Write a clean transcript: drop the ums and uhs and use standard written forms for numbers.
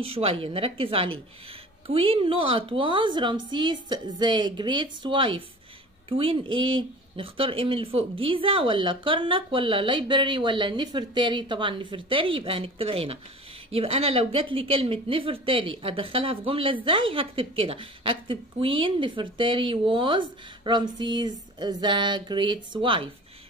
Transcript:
شوية نركز عليه. Queen نقط was رمسيس the Great's wife. Queen إيه؟ نختار إيه من اللي فوق؟ جيزة ولا كرنك ولا library ولا نفرتاري؟ طبعا نفرتاري، يبقى هنكتبها هنا. يبقى أنا لو جات لي كلمة نفرتاري ادخلها في جملة إزاي؟ هكتب كده، هكتب Queen نفرتاري was رمسيس the Great's wife.